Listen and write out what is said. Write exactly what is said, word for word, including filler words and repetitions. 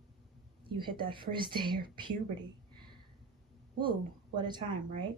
You hit that first day of puberty. Woo, what a time, right?